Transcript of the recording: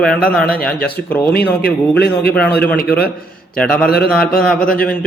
വേണ്ടെന്നാണ്. ഞാൻ ജസ്റ്റ് ക്രോമി നോക്കി ഗൂഗിളിൽ നോക്കിയപ്പോഴാണ് 1 മണിക്കൂർ. ചേട്ടൻ പറഞ്ഞൊരു 40-45 മിനിറ്റ്.